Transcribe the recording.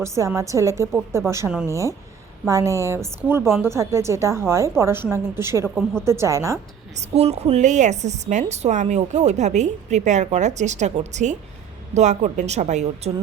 করছি আমার ছেলেকে পড়তে বসানো নিয়ে। মানে স্কুল বন্ধ থাকলে যেটা হয়, পড়াশোনা কিন্তু সেরকম হতে চায় না। স্কুল খুললেই অ্যাসেসমেন্ট, সো আমি ওকে ওইভাবেই প্রিপেয়ার করার চেষ্টা করছি। দোয়া করবেন সবাই ওর জন্য।